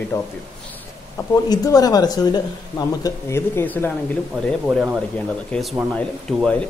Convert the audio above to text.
Top view. അപ്പോൾ ഇതുവരെ വരച്ചതിൽ നമുക്ക് ഏത് കേസിലാണെങ്കിലും ഒരേപോലെയാണ് വരയ്ക്കേണ്ടത്. കേസ് 1 ആയാലും 2 ആയാലും.